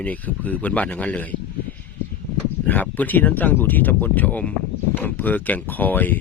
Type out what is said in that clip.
นี่คือพื้นบ้านทั้งนั้นเลย นะครับ พื้นที่นั้นตั้งอยู่ที่ตำบลชะอมอำเภอแก่งคอย